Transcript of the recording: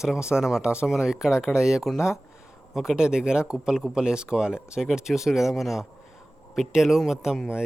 వస్తుంది అనమాట. సో మనం ఇక్కడ అక్కడ వేయకుండా ఒకటే దగ్గర కుప్పలు కుప్పలు వేసుకోవాలి. సో ఇక్కడ చూస్తారు కదా, మన పిట్టెలు మొత్తం.